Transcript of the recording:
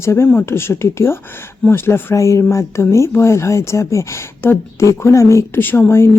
যাবে, মটরশুঁটিটিও মশলা ফ্রাইয়ের মাধ্যমেই বয়েল হয়ে যাবে। তো দেখুন, আমি একটু সময়।